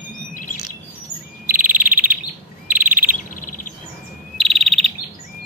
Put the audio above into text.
(no speech)